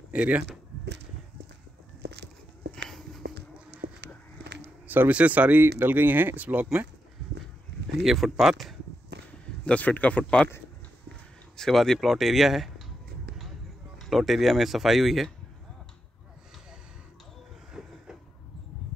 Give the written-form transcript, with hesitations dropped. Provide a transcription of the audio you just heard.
Area. Services सारी डल गई हैं इस ब्लॉक में। ये फुटपाथ 10 फीट का फुटपाथ। इसके बाद ये प्लॉट एरिया है। प्लॉट एरिया में सफाई हुई है।